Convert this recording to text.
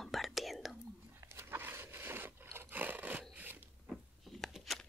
Compartiendo.